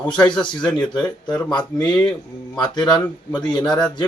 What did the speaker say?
पावसाळीचा season येतोय, तर मी माथेरानमध्ये येणाऱ्या जे